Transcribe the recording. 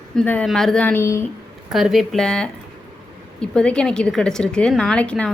இந்த மருதாணி, கருவேப்பிலை இப்போதைக்கு எனக்கு இது கிடச்சிருக்கு. நாளைக்கு நான்.